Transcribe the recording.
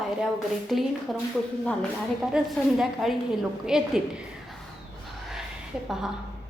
पायऱ्या वगैरे क्लीन करून पुसून झालेलं आहे, कारण संध्याकाळी हे लोक येतील. हे पहा.